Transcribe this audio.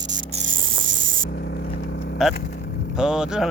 버들.